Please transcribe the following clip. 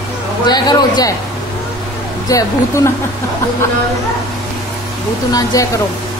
जय करो, जय जय भूतुना भूतुना जय करो।